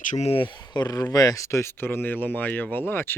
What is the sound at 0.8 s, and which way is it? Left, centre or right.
Speech, left.